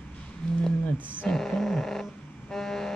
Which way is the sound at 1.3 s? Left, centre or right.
Centre.